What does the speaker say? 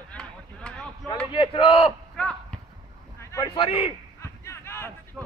Sale dietro! Fuori, fuori!